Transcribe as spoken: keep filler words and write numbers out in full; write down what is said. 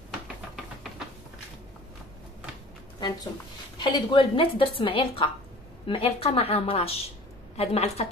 هانتوما بحال اللي تقول البنات درت معلقه معلقه مع مراش، هاد معلقه.